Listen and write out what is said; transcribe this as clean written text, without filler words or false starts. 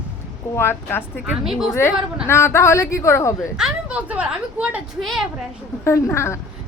কুয়ার কাছ থেকে ঘুরে আমি বসতে পারবো না। না, তাহলে কি করে হবে? আমি বলতে পারবো, আমি কুয়াটা ছুঁয়ে পরে আসবো। না।